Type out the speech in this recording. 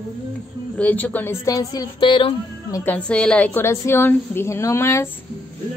Lo he hecho con stencil, pero me cansé de la decoración. Dije no más.